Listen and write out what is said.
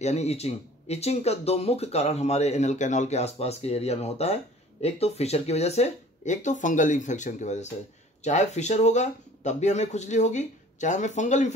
यानी itching. Itching का दो मुख्य कारण हमारे एनल कैनाल के आसपास के एरिया में होता है, एक तो फिशर की वजह से, एक तो फंगल इन्फेक्शन की वजह से। चाहे फिशर होगा तब भी हमें खुजली होगी, चाहे हमें फंगल।